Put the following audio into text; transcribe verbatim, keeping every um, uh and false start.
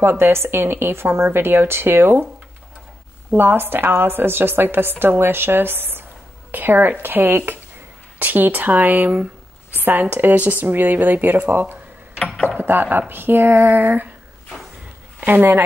About this in a former video too. Lost Alice is just like this delicious carrot cake tea time scent. It is just really, really beautiful. Put that up here. And then I